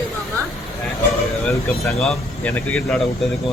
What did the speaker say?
Welcome தங்கம். என்னை cricket விளையாட விட்டதுக்கும்.